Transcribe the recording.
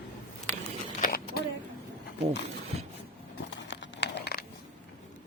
Uf.